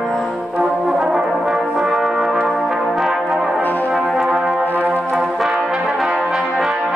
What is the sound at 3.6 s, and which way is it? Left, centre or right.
Brass instrument, left.